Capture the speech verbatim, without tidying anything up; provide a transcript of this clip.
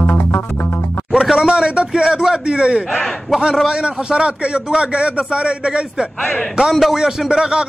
War kalamaanay, dadkii eed waa diidaye. Waxaan rabaa inaan xasharaadka iyo dugaagga eedda saare ay dhegaysta. Qaandhow iyo shimbiro qaaq.